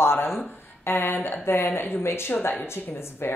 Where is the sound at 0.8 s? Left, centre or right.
Left.